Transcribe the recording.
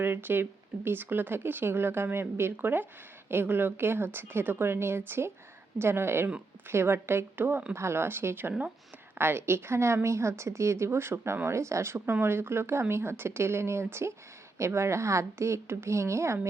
যে বীজগুলো থাকে সেগুলোকে আমি বের করে এগুলোকে হচ্ছে থেতো করে নিয়েছি, যেন এর ফ্লেভারটা একটু ভালো আসে এই জন্য। আর এখানে আমি হচ্ছে দিয়ে দিব শুকনো মরিচ। আর শুকনো মরিচগুলোকে আমি হচ্ছে টেলে নিয়েছি। এবার হাত দিয়ে একটু ভেঙে আমি